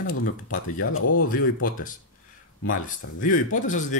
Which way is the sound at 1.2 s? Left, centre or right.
Left.